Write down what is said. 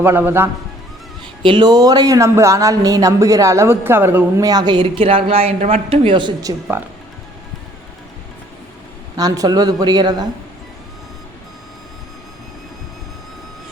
அவ்வளவுதான். எல்லோரையும் நம்பு, ஆனால் நீ நம்புகிற அளவுக்கு அவர்கள் உண்மையாக இருக்கிறார்களா என்று மட்டும் யோசிச்சுப்பார். நான் சொல்வது புரிகிறதா?